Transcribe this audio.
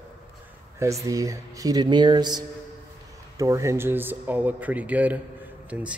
Has the heated mirrors, door hinges all look pretty good. Didn't see